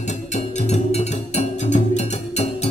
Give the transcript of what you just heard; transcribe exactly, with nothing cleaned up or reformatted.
(no speech)